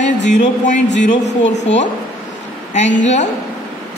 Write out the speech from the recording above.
आहे 0.044 angle.